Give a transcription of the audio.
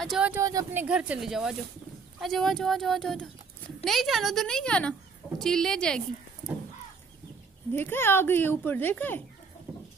आ जाओ आ जाओ आ जाओ, अपने घर चले जाओ। आ जाओ आ जाओ आ जाओ आ जाओ आ जाओ आ जाओ। नहीं जाना उधर, नहीं जाना, चील ले जाएगी। देखा है, आ गई है ऊपर, देखा है।